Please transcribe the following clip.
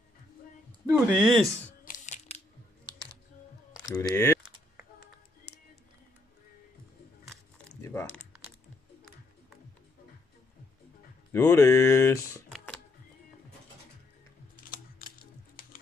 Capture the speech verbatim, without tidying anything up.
Do this. Do this. Diba? Do this.